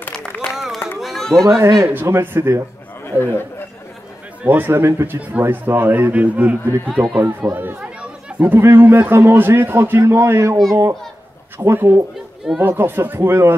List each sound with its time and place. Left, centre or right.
0.3 s a sound: left
1.0 s run: centre
1.4 s a man's voice: right
2.0 s a man's voice: right
3.1 s speech: left
4.4 s a man's voice: right
7.2 s a man's voice: right
10.7 s a child's voice: right
11.5 s a man's voice: right